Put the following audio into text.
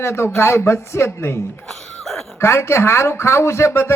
તો ગાય બચશે જ નહીં, કારણ કે સારું ખાવું છે બધા.